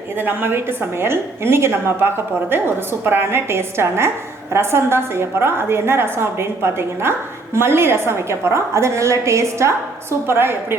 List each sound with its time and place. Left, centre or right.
0.2 s a woman's voice: right